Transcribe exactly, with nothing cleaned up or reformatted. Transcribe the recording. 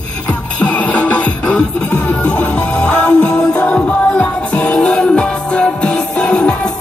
Okay, let's go. 아무도 몰라. Genie masterpiece.